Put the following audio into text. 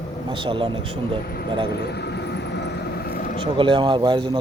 মাশাআল্লাহ, অনেক সুন্দর ভেড়াগুলো। সকলে আমার ভাইয়ের জন্য।